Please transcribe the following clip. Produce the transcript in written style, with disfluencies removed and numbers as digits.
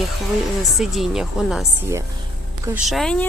В сидіннях у нас є кишені.